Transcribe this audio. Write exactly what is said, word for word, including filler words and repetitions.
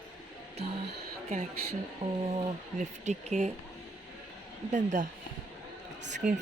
Collection. ഓ, lipstick. ഇതെന്താ? Skin.